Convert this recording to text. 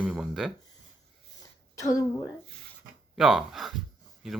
이름이 뭔데? 저도 몰라요. 야, 이름.